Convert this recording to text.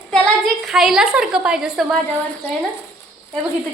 त्याला जे खायला सारखं पाहिजे असतं माझ्यावरचं आहे ना, हे बघ इथं.